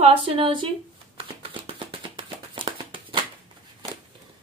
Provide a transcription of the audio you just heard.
Past energy.